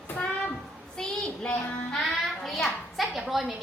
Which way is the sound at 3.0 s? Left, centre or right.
Centre.